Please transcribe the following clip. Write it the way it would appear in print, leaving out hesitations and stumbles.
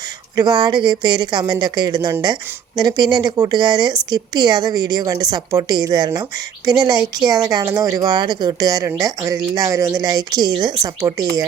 ഒരുപാട് പേര് കമൻറ്റൊക്കെ ഇടുന്നുണ്ട്. എന്നിട്ട് പിന്നെ എന്റെ കൂട്ടുകാർ സ്കിപ്പ് ചെയ്യാതെ വീഡിയോ കണ്ട് സപ്പോർട്ട് ചെയ്ത് തരണം. പിന്നെ ലൈക്ക് ചെയ്യാതെ കാണുന്ന ഒരുപാട് കൂട്ടുകാരുണ്ട്. അവരെല്ലാവരും ഒന്ന് ലൈക്ക് ചെയ്ത് സപ്പോർട്ട് ചെയ്യുക.